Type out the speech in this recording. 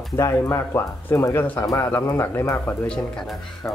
ได้มากกว่า ซึ่งมันก็จะสามารถรับน้ำหนักได้มากกว่าด้วยเช่นกันนะครับ